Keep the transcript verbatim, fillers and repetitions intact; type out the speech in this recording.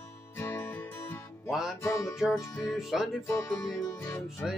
Wine from the church pew, Sunday for communion, sing.